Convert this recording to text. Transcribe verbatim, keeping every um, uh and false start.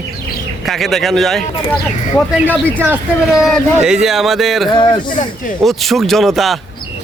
কাকে দেখানো যায়। পতেঙ্গা বিচে আসতে পেরে। এই যে আমাদের উৎসুক জনতা।